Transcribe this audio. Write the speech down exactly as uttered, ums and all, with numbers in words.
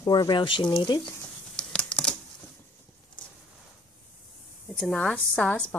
wherever else you need it. It's a nice size box.